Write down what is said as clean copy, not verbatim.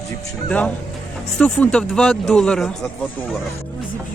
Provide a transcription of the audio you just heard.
Egyptian Да. 100 фунтов 2 доллара. За 2 доллара. Друзі,